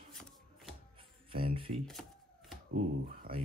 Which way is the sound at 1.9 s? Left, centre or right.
Centre.